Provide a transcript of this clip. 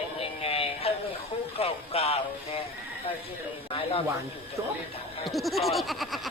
ยังไงถ้ามีคู่เก่าๆเนี่ยก็ที่ลงไม้รอบ หวาน อยู่ จ๊ะ ที่ทางก้อน